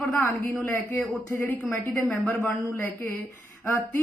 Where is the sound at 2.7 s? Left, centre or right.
Left.